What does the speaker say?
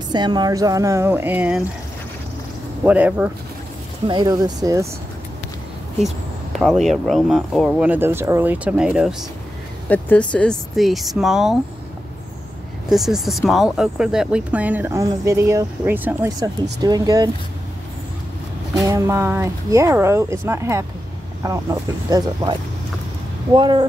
San Marzano and whatever tomato this is. He's probably a Roma or one of those early tomatoes. But this is the small okra that we planted on the video recently, so he's doing good. And my yarrow is not happy. I don't know if he doesn't like water.